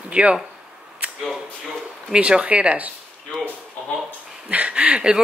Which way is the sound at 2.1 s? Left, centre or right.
Centre.